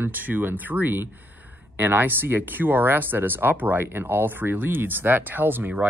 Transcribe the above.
2, and 3, and I see a QRS that is upright in all three leads, that tells me right